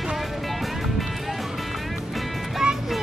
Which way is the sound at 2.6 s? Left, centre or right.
Centre.